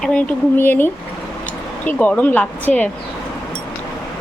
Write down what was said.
এখন একটু ঘুমিয়ে নিই, কি গরম লাগছে।